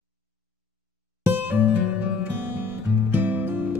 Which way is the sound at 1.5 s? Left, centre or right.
Right.